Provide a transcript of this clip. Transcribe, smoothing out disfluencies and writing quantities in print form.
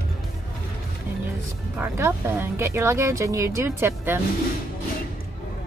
And you just park up and get your luggage, and you do tip them.